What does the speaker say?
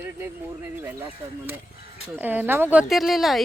ಎರಡನೇದು ಮೂರನೇದು ಇವೆಲ್ಲ ಸರ್ ಮನೆ. ನಮಗೆ ಗೊತ್ತಿರಲಿಲ್ಲ.